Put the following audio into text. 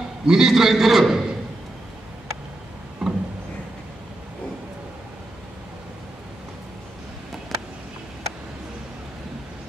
Ministro del Interior.